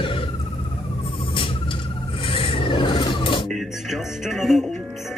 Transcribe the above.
It's just another oops.